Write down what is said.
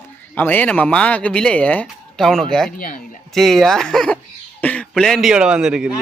ஆமாம், ஏனம்மா மாக்கு விலையே டவுனுக்கு? சரியா பிளேண்டியோட வந்துருக்குது.